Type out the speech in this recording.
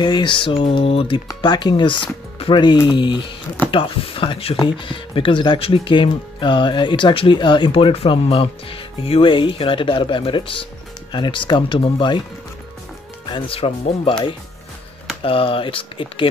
Okay, so the packing is pretty tough actually, because it actually came, it's actually imported from UAE, United Arab Emirates, and it's come to Mumbai, and from Mumbai it came.